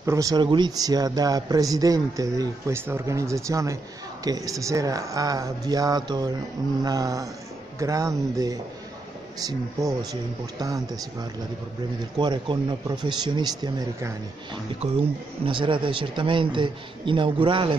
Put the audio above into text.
Professore Gulizia, da presidente di questa organizzazione che stasera ha avviato un grande simposio importante, si parla di problemi del cuore con professionisti americani. Ecco, è una serata certamente inaugurale.